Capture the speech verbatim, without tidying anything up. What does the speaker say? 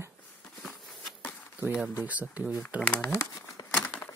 तो ये आप देख सकते हो ये ट्रिमर है।